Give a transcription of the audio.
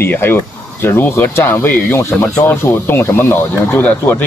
还有这如何站位，用什么招数，动什么脑筋，就在做这。